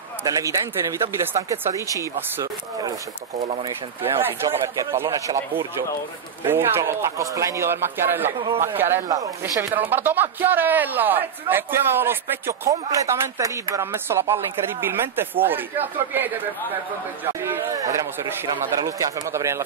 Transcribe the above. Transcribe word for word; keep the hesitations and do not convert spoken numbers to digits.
Dell'evidente e inevitabile stanchezza dei Chivas. Macchiarella c'è il tocco con la mano di Centineo, si gioca perché il pallone ce l'ha Burgio. Burgio col tacco splendido per Macchiarella. Macchiarella riesce a evitare Lombardo, Macchiarella! E qui aveva lo specchio completamente libero, ha messo la palla incredibilmente fuori. Vedremo se riusciranno a dare l'ultima fermata prima della